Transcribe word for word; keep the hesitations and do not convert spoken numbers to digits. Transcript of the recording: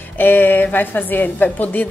É, vai fazer, vai poder.